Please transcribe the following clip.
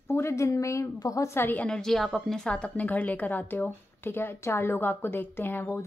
पूरे दिन में बहुत सारी एनर्जी आप अपने साथ अपने घर लेकर आते हो, ठीक है। चार लोग आपको देखते हैं, वो।